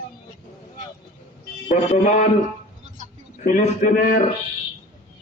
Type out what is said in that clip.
বর্তমান ফিলিস্তিনের।